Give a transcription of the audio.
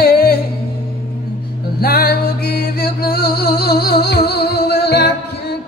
Life will give you blue, but I can't.